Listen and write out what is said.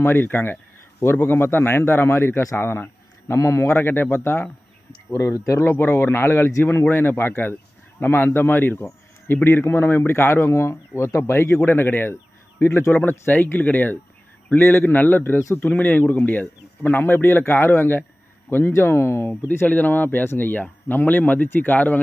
மாதிரி இருக்காங்க. ஒரு பக்கம் பார்த்தா நயன்தாரா மாதிரி இருக்கா சாதனா. நம்ம முகரக்கட்டையை பார்த்தா ஒரு ஒரு தெருவில் போகிற ஒரு நாலு கால் ஜீவன் கூட என்னை பார்க்காது. நம்ம அந்த மாதிரி இருக்கோம். இப்படி இருக்கும்போது நம்ம எப்படி கார் வாங்குவோம்? ஒத்த பைக்கு கூட எனக்கு கிடையாது. வீட்டில் சொல்லப்போனால் சைக்கிள் கிடையாது. பிள்ளைகளுக்கு நல்ல ட்ரெஸ்ஸு துணிமணி வாங்கி கொடுக்க முடியாது. அப்போ நம்ம எப்படி இதில் கார் வாங்க? கொஞ்சம் புத்திசாலித்தனமாக பேசுங்க ஐயா. நம்மளையும் மதித்து கார் வாங்க.